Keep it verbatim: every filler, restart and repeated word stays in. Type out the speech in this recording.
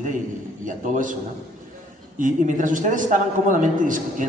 Y, y a todo eso, ¿no? Y, y mientras ustedes estaban cómodamente discutiendo,